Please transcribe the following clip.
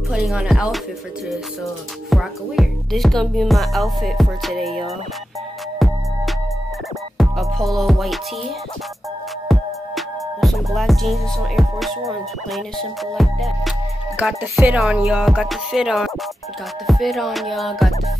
Putting on an outfit for today, so before I can wear. This gonna be my outfit for today, y'all. A polo white tee with some black jeans and some Air Force Ones. Plain and simple like that. Got the fit on, y'all. Got the fit on. Got the fit on, y'all. Got the